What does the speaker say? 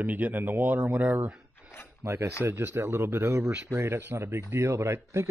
Me getting in the water and whatever. Like I said, just that little bit of overspray, that's not a big deal, but I think